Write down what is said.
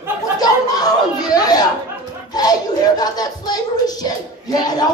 What's going on? Yeah. Hey, you hear about that slavery shit? Yeah, that